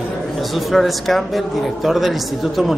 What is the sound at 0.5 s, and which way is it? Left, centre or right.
Speech, centre.